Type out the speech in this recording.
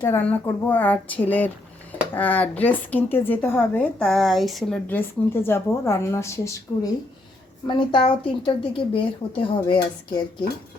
রান্না করব। আর ছেলের ড্রেস কিনতে যেতে হবে, তাই ছেলের ড্রেস কিনতে যাব রান্না শেষ করেই, মানে তাও 3টার দিকে বের হতে হবে আজকে আর কি।